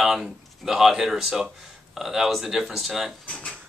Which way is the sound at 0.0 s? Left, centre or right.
Centre.